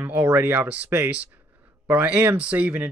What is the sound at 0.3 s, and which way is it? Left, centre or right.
Speech, right.